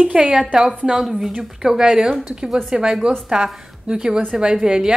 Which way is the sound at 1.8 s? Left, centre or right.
Right.